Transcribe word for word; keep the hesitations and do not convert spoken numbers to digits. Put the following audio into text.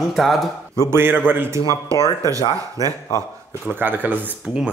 Pintado. Meu banheiro agora ele tem uma porta já, né? Ó, eu colocado aquelas espumas.